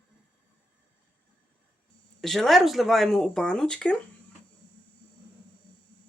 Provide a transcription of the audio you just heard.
Желе розливаємо у баночки.